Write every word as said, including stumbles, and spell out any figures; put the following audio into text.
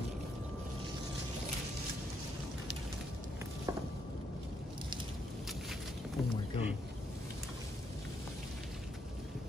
Oh my god.